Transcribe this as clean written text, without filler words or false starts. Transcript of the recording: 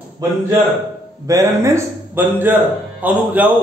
बंजर, बैरन मीन्स बंजर, अनुपजाऊ।